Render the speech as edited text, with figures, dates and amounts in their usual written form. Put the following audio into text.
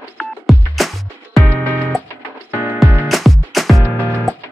(no speech)